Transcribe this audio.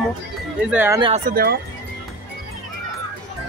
এই যে এখানে আছে দেওয়া।